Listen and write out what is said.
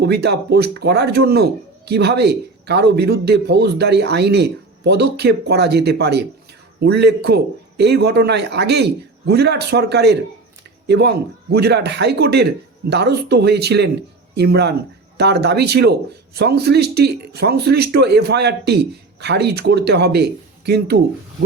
কবিতা post করার জন্য কিভাবে কারো বিরুদ্ধে ফৌজদারি আইনে পদক্ষেপ করা যেতে পারে? উল্লেখ্য, এই ঘটনায় আগেই গুজরাট সরকারের এবং গুজরাট হাইকোর্টের দ্বারস্থ হয়েছিলেন ইমরান। তার দাবি ছিল সংশ্লিষ্ট এফআইআরটি খারিজ করতে হবে, কিন্তু।